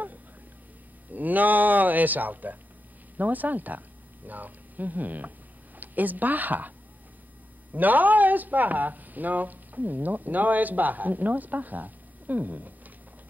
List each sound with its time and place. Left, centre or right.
1.1 s a sound: right
3.2 s speech: right
7.7 s speech: right